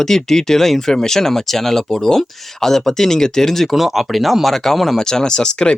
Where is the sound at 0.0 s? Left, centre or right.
Centre.